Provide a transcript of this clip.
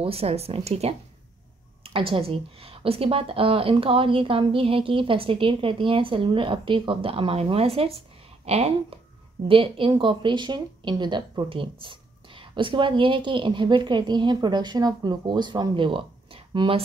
Cells में, ठीक है। अच्छा जी, उसके बाद इनका और ये काम भी है कि ये फैसिलिटेट करती हैं cellular uptake of the amino acids and their incorporation into the proteins. उसके बाद ये है कि इनहिबिट करती हैं production of glucose from liver.